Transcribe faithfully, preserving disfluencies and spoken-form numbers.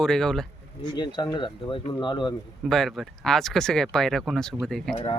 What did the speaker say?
कोरेगावला? नियोजन चांगलं झालं तेव्हाच म्हणून आलो आम्ही. बर बर आज कसं काय, पायरा कोणासोबत आहे काय? पायरा.